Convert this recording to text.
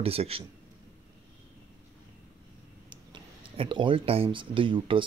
Dissection. At all times, the uterus